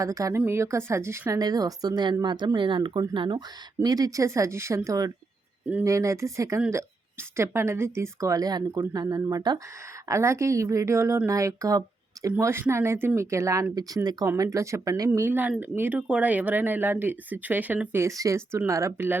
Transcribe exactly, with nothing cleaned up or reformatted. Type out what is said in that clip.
కానీ మీ యొక్క సజెషన్ అనేది వస్తుంది అని మాత్రం నేను అనుకుంటున్నాను. మీరు ఇచ్చే సజెషన్తో నేనైతే సెకండ్ స్టెప్ అనేది తీసుకోవాలి అనుకుంటున్నాను అనమాట. అలాగే ఈ వీడియోలో నా యొక్క ఎమోషన్ అనేది మీకు ఎలా అనిపించింది కామెంట్లో చెప్పండి. మీలాంటి మీరు కూడా ఎవరైనా ఇలాంటి సిచ్యువేషన్ ఫేస్ చేస్తున్నారా పిల్లలు?